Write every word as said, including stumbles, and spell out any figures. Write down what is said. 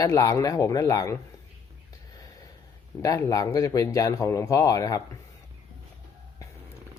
ด้านหลังนะครับผมด้านหลัง ด้านหลังก็จะเป็นยันของหลวงพ่อนะครับ